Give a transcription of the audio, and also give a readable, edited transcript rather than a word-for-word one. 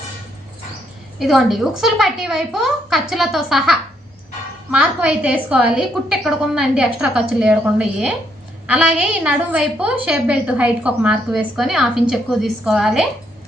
ఇదిగోండి, ఉక్సులు పట్టి వైపు ఖర్చులతో సహా మార్కు అయితే వేసుకోవాలి. కుట్టు ఎక్కడికి ఉందండి, ఎక్స్ట్రా ఖర్చులు ఏడకుండా. అలాగే ఈ నడుం వైపు షేప్ బెల్ట్ హైట్కి ఒక మార్కు వేసుకొని హాఫ్ ఇంచ్ ఎక్కువ తీసుకోవాలి.